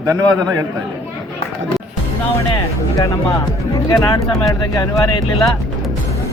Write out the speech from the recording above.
ಧನ್ಯವಾದನ ಹೇಳ್ತಾ ಇದ್ದೀನಿ. ಚುನಾವಣೆ ಈಗ ನಮ್ಮ ಕೆ ನಾರಾಯಣಸ್ವಾಮಿ ಹೇಳ್ದಂಗೆ ಅನಿವಾರ್ಯ ಇರಲಿಲ್ಲ.